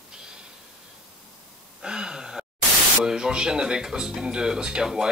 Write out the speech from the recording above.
J'enchaîne avec une de Oscar.